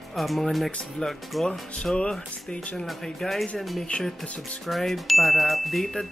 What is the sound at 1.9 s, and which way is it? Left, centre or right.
Speech, centre.